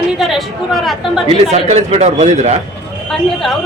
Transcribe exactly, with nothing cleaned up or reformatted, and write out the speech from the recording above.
ಬಂದಿದ್ದಾರೆ ಶುಕ್ರವಾರ ಹತ್ತೊಂಬತ್ತು. ಇಲ್ಲಿ ಸರ್ಕಲ್ ಇನ್ಸ್ಪೆಕ್ಟರ್ ಅವ್ರು ಬಂದಿದ್ರಾ? ಬಂದಿದ್ರು ಅವರು.